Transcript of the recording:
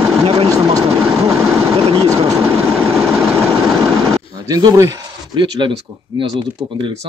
В неограниченном масштабе. Но это не есть хорошо. День добрый, привет Челябинску. Меня зовут Зубков Андрей Александрович.